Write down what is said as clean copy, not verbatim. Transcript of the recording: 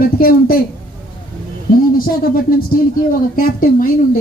బ్రతికే ఉంటే ఈ విశాఖపట్నం స్టీల్ కి ఒక క్యాప్టివ్ మైన్ ఉండేది.